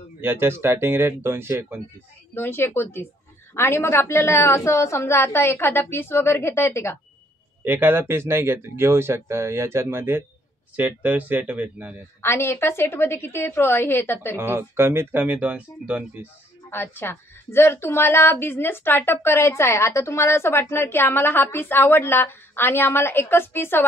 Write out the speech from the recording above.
याच्या starting rate 229. 229. आणि मग आपल्याला असं समजा आता एखादा पीस वगैरे घेता येते का? एखादा पीस नाही घेऊ शकता. याच्यामध्ये सेट तर सेट भेटणार आहे. आणि एका सेटमध्ये किती हे येतात तरी piece? कमीत कमी दोन दोन पीस. अच्छा, जर तुम्हाला बिझनेस स्टार्टअप करायचा आहे, आता तुम्हाला असं वाटणार की आम्हाला हा पीस आवडला आणि आम्हाला एकच पीस हवा.